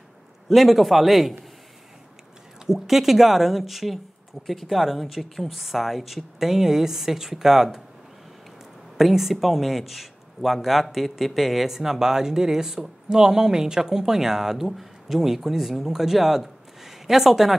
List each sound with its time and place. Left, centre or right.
0.5 s speech: centre
2.6 s speech: centre
8.9 s a man's voice: centre